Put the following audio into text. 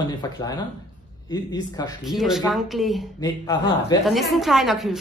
Man den verkleinern? Ist Kaschli? Kühlschrankli. Nee, aha. Dann ist ein kleiner Kühlschrank.